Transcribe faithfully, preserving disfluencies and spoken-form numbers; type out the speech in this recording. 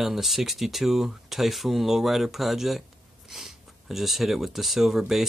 On the sixty-two Typhoon Lowrider project, I just hit it with the silver base.